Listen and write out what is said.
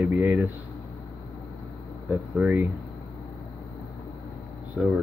Labiatus F3 silver